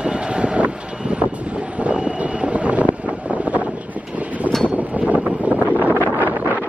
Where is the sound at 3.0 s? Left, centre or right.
Right.